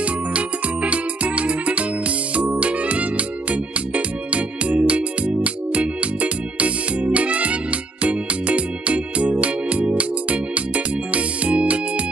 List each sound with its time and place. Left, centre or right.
0.0 s music: right